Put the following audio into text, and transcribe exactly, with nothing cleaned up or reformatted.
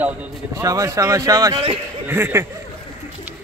शाबाश शाबाश शाबाश।